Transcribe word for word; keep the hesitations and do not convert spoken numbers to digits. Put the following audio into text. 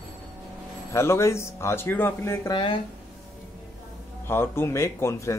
Hello guys, आज की video आपके लिए लेकर आए हैं how to make conference.